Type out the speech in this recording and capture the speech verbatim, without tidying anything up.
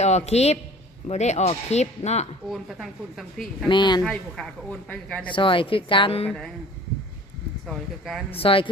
ออกคลิปบ่ได้ออกคลิปเนาะ โอนไปทางพุ่นทางพี่ทาง แม่น ไทยผู้ขาก็โอนไปคือกัน ซอยคือกัน ก็ได้ซอยคือกัน ซอย.